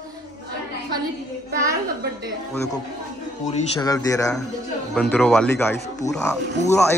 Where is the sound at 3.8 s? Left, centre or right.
Centre.